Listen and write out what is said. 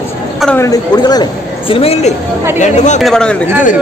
പടം എങ്ങനെയുണ്ട്? ഓടിക്കളല്ലേ? സിനിമ എങ്ങനെയുണ്ട്? രണ്ട് പടം എങ്ങനെയുണ്ട്?